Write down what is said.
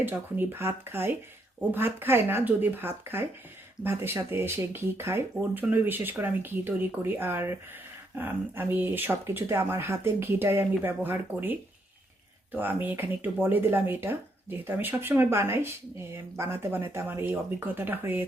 যখনই ভাত খায়, ও ভাত খায় না, যদি ভাত খায় ভাতের সাথে সে ঘি খায়। ওর জন্যই বিশেষ করে আমি ঘি তৈরি করি। আর আমি সব কিছুতে আমার হাতের ঘিটাই আমি ব্যবহার করি। তো আমি এখানে একটু বলে দিলাম এটা, যেহেতু আমি সবসময় বানাই, বানাতে বানাতে আমার এই অভিজ্ঞতাটা হয়ে।